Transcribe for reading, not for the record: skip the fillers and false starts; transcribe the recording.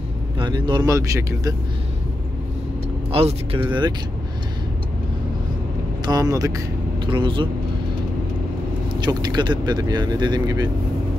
Yani normal bir şekilde az dikkat ederek tamamladık turumuzu. Çok dikkat etmedim yani, dediğim gibi.